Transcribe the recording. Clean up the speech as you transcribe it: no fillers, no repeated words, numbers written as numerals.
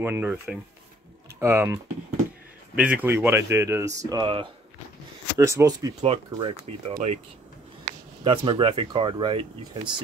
One other thing. Basically what I did is, they're supposed to be plugged correctly though. Like, that's my graphic card, right? You can see.